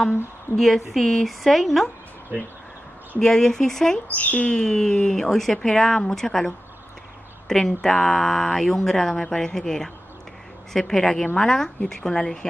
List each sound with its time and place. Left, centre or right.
0.6 s a woman's voice: centre
3.2 s speech: centre
4.1 s speech: left
4.6 s speech: centre